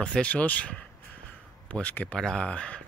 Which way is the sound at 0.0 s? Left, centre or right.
Centre.